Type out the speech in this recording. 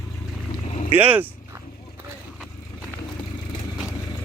Yes.